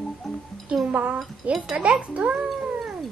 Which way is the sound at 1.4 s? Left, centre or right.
Right.